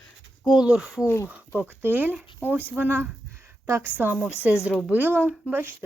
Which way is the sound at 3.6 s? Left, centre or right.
Right.